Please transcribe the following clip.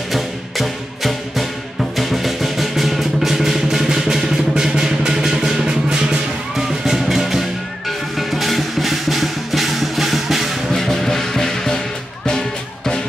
(no speech)